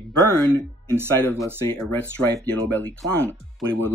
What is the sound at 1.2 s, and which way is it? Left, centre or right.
Speech, centre.